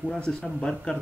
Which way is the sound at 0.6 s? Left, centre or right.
Centre.